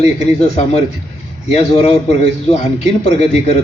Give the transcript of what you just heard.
लेखणीचं सामर्थ्य या जोरावर प्रगती, जो आणखीन प्रगती करत.